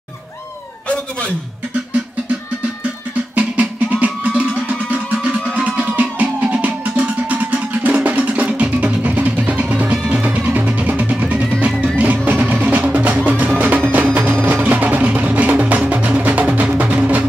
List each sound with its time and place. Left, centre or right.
3.3 s music: right
14.5 s music: right